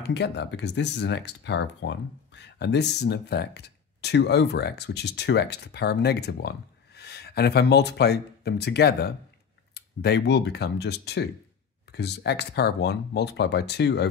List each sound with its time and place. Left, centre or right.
0.0 s speech: left